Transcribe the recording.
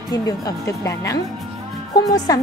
Thiên đường ẩm thực Đà Nẵng. Khu mua sắm.